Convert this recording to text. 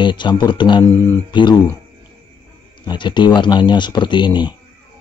Campur dengan biru. Nah, jadi warnanya seperti ini.